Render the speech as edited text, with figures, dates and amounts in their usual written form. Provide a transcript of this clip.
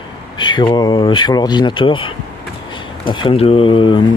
Sur l'ordinateur afin de